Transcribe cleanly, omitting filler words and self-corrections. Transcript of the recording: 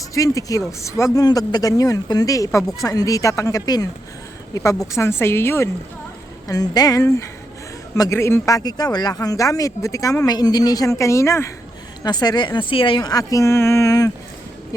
20 kilos. Huwag mong dagdagan yun. Kundi ipabuksan, hindi tatanggapin. Ipabuksan sa'yo yun. And then, magre-impake ka, wala kang gamit. Buti ka mo, may Indonesian kanina. Nasira yung aking.